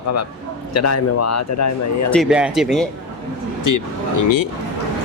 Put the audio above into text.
ก็แบบจะได้ไหมวะจะได้ไหมอะไร จีบยังไงจีบอย่างนี้ จีบอย่างนี้